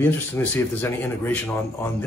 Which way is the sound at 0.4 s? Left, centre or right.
Centre.